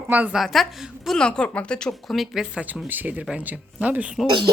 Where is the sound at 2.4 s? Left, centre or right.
Centre.